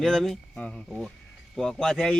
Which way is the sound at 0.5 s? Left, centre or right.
Centre.